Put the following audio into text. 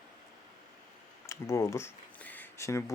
Bu olur. Şimdi bu.